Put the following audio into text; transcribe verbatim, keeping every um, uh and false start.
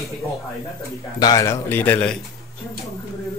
ได้แล้วรีได้เลย